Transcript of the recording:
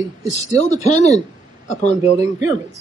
is still dependent upon building pyramids.